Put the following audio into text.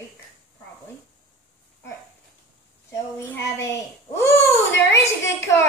Probably. Alright. So we have a... Ooh, there is a good card.